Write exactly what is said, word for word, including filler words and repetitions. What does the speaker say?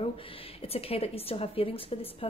It's okay that you still have feelings for this person.